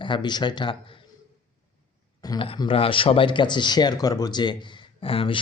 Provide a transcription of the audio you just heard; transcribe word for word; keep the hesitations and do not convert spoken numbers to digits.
বিষয়টা আমরা সবার কাছে শেয়ার করব যে।